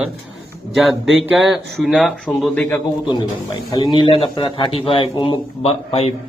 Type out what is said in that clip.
যা দেখা শুনা সুন্দর দেখা কবুতর নেবেন ভাই। খালি নিলেন আপনারা 35 অমুক 5।